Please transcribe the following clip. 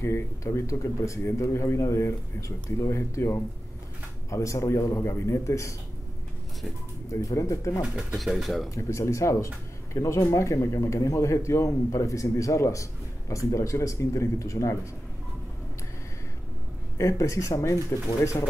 Que usted ha visto que el presidente Luis Abinader, en su estilo de gestión, ha desarrollado los gabinetes de diferentes temas especializados, que no son más que mecanismos de gestión para eficientizar las interacciones interinstitucionales. Es precisamente por esa